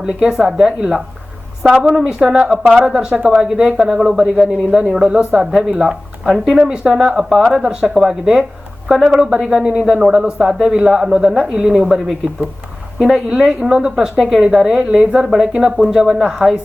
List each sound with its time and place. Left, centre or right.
0.0 s speech: centre
1.6 s speech: right
6.3 s speech: centre
6.7 s speech: centre
14.2 s speech: centre